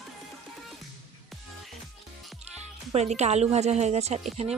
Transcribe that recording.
তারপর এদিকে আলু ভাজা হয়ে গেছে, আর এখানে।